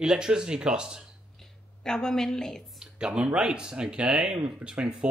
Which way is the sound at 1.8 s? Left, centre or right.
Centre.